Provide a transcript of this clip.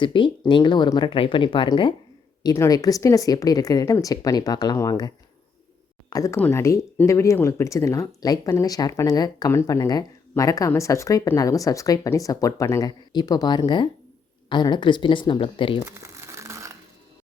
Recipe நீங்களும் ஒரு முறை ட்ரை பண்ணி பாருங்கள். இதனுடைய கிறிஸ்பினஸ் எப்படி இருக்குதுன்னு நம்ம செக் பண்ணி பார்க்கலாம் வாங்க. அதுக்கு முன்னாடி இந்த வீடியோ உங்களுக்கு பிடிச்சதுன்னா லைக் பண்ணுங்கள், ஷேர் பண்ணுங்கள், கமெண்ட் பண்ணுங்கள். மறக்காமல் சப்ஸ்கிரைப் பண்ணாதவங்க சப்ஸ்கிரைப் பண்ணி சப்போர்ட் பண்ணுங்கள். இப்போ பாருங்கள், அதனோட கிறிஸ்பினஸ் நம்மளுக்கு தெரியும்.